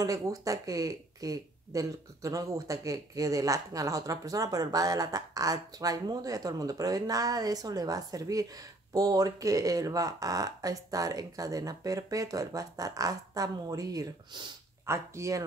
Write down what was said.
Le gusta que no le gusta que delaten a las otras personas, pero él va a delatar a Raimundo y a todo el mundo. Pero nada de eso le va a servir porque él va a estar en cadena perpetua, él va a estar hasta morir aquí en